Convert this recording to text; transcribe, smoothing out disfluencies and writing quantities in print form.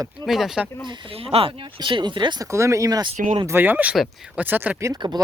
Ми йдемо ще. А, ще інтересно, коли ми именно з Тимуром вдвоєм йшли, оця тропінка була.